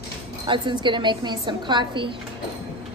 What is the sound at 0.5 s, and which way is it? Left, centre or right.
A woman's voice, centre.